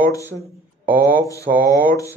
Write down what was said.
Of sorts.